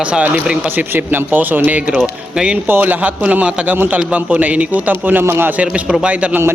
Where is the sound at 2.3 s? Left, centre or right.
Centre.